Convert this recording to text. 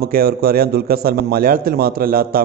നമുക്ക് ഏവർക്കും അറിയാം, ദുൽഖർ സൽമാൻ മലയാളത്തിൽ മാത്രമല്ല.